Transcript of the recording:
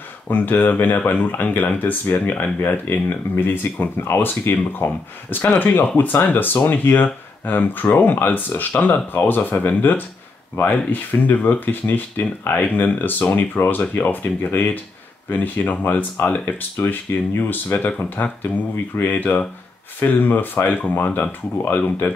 Und wenn er bei 0 angelangt ist, werden wir einen Wert in Millisekunden ausgegeben bekommen. Es kann natürlich auch gut sein, dass Sony hier Chrome als Standardbrowser verwendet, weil ich finde wirklich nicht den eigenen Sony-Browser hier auf dem Gerät. Wenn ich hier nochmals alle Apps durchgehe, News, Wetter, Kontakte, Movie Creator, Filme, File Commander, Antutu, Album,